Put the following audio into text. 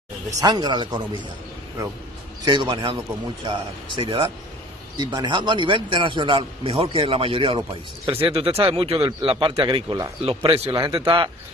Desangra la economía, pero se ha ido manejando con mucha seriedad y manejando a nivel internacional mejor que la mayoría de los países. Presidente, usted sabe mucho de la parte agrícola, los precios, la gente está